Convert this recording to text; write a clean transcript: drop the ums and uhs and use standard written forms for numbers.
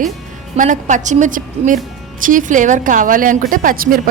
మనకు పచ్చిమిర్చి ఫ్లేవర్ కావాలి అనుకుంటే పచ్చిమిరప.